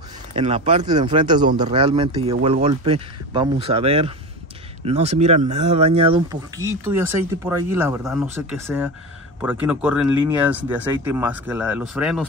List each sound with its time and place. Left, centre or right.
0.3 s speech: centre